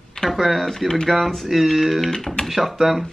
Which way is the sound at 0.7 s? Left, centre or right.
Centre.